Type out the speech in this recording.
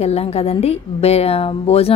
వెళ్ళాం కదండి. భోజనం.